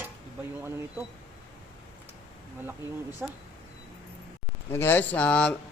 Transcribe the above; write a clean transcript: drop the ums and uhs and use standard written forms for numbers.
Iba yung ano nito. Malaki yung isa. Yan guys,